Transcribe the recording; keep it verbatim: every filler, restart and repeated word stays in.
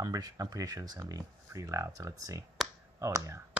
I'm, I'm pretty sure it's gonna be pretty loud, so let's see. Oh yeah.